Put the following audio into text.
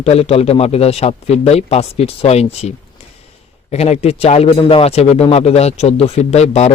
টয়লেটের মাপটি দেওয়া 7 feet by 5 fit 6 ইঞ্চি। এখানে একটি চাইল্ড বেডরুম দেওয়া আছে, বেডরুম মাপটি দেওয়া 14 ফিট বাই 12।